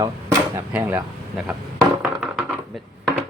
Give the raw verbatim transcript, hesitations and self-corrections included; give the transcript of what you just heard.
นะครับแห้งแล้วนะครับ